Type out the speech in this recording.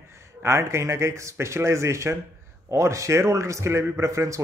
And कहीं ना कहीं स्पेशलाइजेशन और शेयर होल्डर्स के लिए भी प्रेफरेंस।